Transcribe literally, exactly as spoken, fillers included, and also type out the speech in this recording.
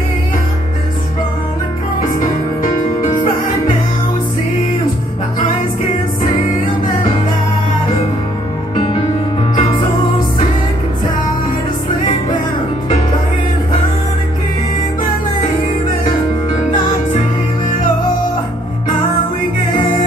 Off this roller coaster. 'Cause right now it seems my eyes can't see a better life. I'm so sick and tired of sleeping, trying hard to keep believing and not dreaming all I we get.